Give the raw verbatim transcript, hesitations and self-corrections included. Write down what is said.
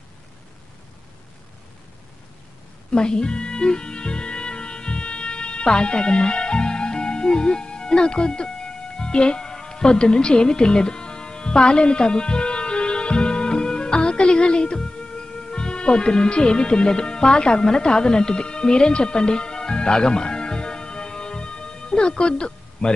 మహి, పాలు తాగమ్మా. నాకొద్దు. ఏ, పొద్దునుంచి ఏమీ తినలేదు, పాలేని తాగు. ఆకలిగా లేదు. పొద్దునుంచి ఏమీ తినలేదు, పాలు తాగమన్నా తాగనంటుంది. మీరేం చెప్పండి? తాగమ్మా. నాకొద్దు. మరి.